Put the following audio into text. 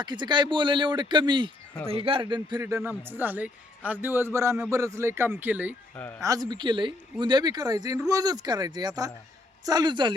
बाकीचं काय बोलायला एवढं कमी. आता हे गार्डन फिर्डन आमचं झालंय. आज दिवसभर आम्ही बरंच लय काम केलंय. आज बी केलंय, उद्या बी करायचंय आणि रोजच करायचंय. आता चालूच झाले.